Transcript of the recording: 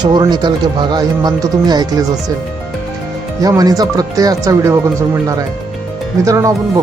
चोर निकल के भागा ही म्हण तर तुम्ही ऐकलेच असेल. या म्हणीचा प्रत्यय आजचा व्हिडिओ बघून मिळणार आहे. मित्रांनो, आपण.